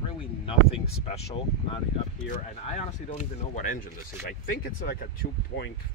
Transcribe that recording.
Really nothing special up here, and I honestly don't even know what engine this is. I think it's like a 2.